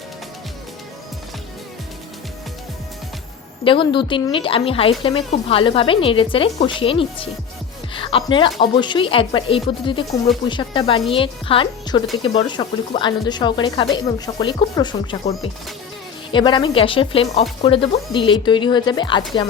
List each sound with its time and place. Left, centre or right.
3.6 s a woman's voice: left